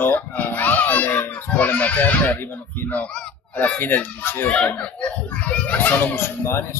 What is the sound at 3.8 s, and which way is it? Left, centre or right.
Speech, left.